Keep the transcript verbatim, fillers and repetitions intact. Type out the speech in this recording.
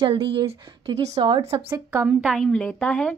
जल्दी ये, क्योंकि सॉर्ट सबसे कम टाइम लेता है।